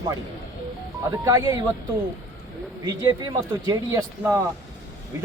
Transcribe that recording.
ಮಾಡಿದೆ. ಅದಕ್ಕಾಗಿಯೇ ಇವತ್ತು ಬಿಜೆಪಿ ಮತ್ತು ಜೆಡಿಎಸ್ನ.